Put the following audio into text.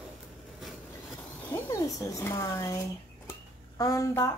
Okay, this is my unboxing.